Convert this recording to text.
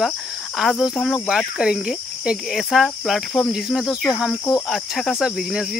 आज दोस्तों हम लोग बात करेंगे एक ऐसा प्लेटफॉर्म जिसमें दोस्तों हमको अच्छा खासा बिजनेस भी।